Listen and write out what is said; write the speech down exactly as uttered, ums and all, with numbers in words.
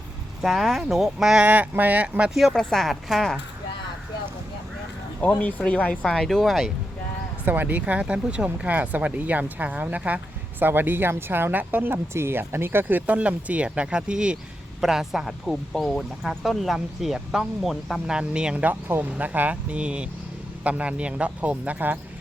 จ้าหนูมามามาเที่ยวปราสาทค่ะ จ้าเที่ยวคนเงียบเงียบเนาะ โอ้มีฟรี Wi-Fi ด้วย จ้า สวัสดีค่ะท่านผู้ชมค่ะ สวัสดียามเช้านะคะ สวัสดียามเช้าณต้นลำเจียด อันนี้ก็คือต้นลำเจียดนะคะที่ปราสาทภูมิโปนนะคะ ต้นลำเจียดต้องมนตำนานเนียงเดาะทมนะคะ นี่ตำนานเนียงเดาะทมนะคะ